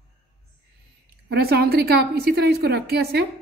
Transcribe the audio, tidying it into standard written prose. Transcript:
और आसान तरीका, आप इसी तरह इसको रख के ऐसे।